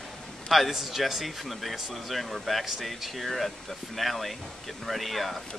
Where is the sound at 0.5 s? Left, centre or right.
Centre.